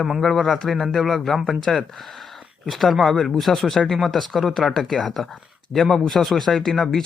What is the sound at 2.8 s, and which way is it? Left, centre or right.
Speech, centre.